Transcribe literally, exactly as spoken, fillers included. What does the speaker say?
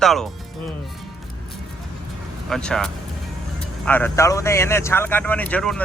રતાળુ. અચ્છા, આ રતાળુને એને છાલ કાઢવાની જરૂર નથી.